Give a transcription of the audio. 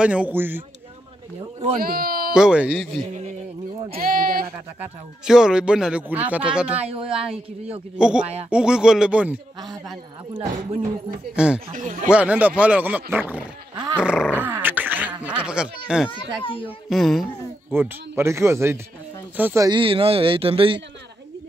Fanya huku hivi. Ni ng'ombe. Wewe hivi. Eh, ni ng'ombe ndio anakatakata huku. Sio leboni alikukatakata. Hapana, hiyo kitu ni mbaya. Huku Huku iko leboni. Ah, hapana, hakuna roboni huku. Eh. Wewe anaenda pale anakwambia katakata. Eh. Sitaki hiyo. Good. Barikiwa zaidi. Sasa hii nayo yaitembei.